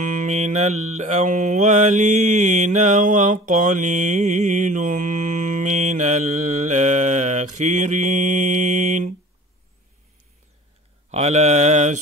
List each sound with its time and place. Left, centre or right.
0.0 s mantra: right
11.1 s mantra: right